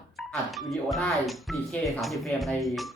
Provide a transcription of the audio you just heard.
อัดวิดีโอได้ 4K 30 เฟรมใน